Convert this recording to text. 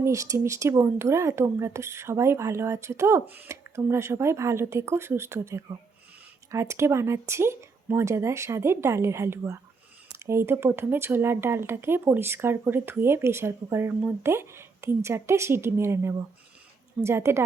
মিষ্টি মিষ্টি বন্ধুরা, তোমরা তো সবাই ভালো আছো তো? তোমরা সবাই ভালো থেকো, সুস্থ থেকো। আজকে বানাচ্ছি মজাদার স্বাদের ডালের হালুয়া। এই তো প্রথমে ছোলার ডালটাকে পরিষ্কার করে ধুয়ে প্রেশার কুকারের মধ্যে 3-4টে সিটি মেরে নেব, যাতে।